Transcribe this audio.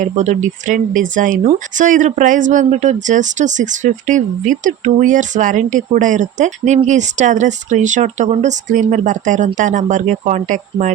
ಇರ್ಬೋದು, different design. So ಇದ್ರ price ಬಂದ್ಬಿಟ್ಟು just 650 with 2 years warranty ಕೂಡ ಇರುತ್ತೆ. ನಿಮ್ಗೆ ಇಷ್ಟ ಆದ್ರೆ ಸ್ಕ್ರೀನ್ ಶಾಟ್ ತಗೊಂಡು ಸ್ಕ್ರೀನ್ ಮೇಲೆ ಬರ್ತಾ ಇರುವಂತ ನಂಬರ್ಗೆ ಕಾಂಟ್ಯಾಕ್ಟ್ ಮಾಡಿ.